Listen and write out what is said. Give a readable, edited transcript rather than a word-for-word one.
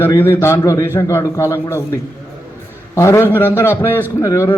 జరిగింది. దాంట్లో ration card కాలం కూడా ఉంది. ఆ రోజు మీరు అందరూ అప్లై చేసుకున్నారు. ఎవరు?